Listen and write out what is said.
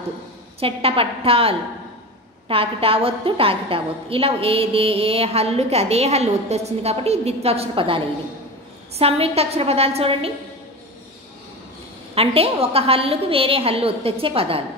చెట్టపట్టాల్, టాకిటావత్తు టాకిటావత్తు, ఇలా ఏ హల్లుకి అదే హల్లు ఒత్తు వచ్చింది కాబట్టి ద్విత్వాక్షర పదాలు ఇవి. సంయుక్తాక్షర పదాలు చూడండి, అంటే ఒక హల్లుకు వేరే హల్లు ఒత్తొచ్చే పదాలు.